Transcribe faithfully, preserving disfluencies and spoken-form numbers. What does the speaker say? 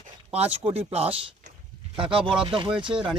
পাঁচ কোটি প্লাস টাকা বরাদ্দ হয়েছে রানী।